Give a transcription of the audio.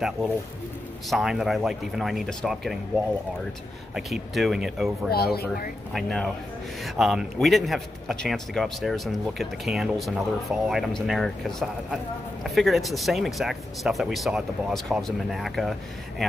That little sign that I liked, even though I need to stop getting wall art. I keep doing it over and over. Art. I know. We didn't have a chance to go upstairs and look at the candles and other fall items in there because I figured it's the same exact stuff that we saw at the Boscov's in Monaca.